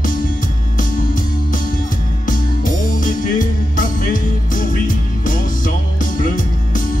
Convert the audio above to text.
On n'était pas fait pour vivre ensemble.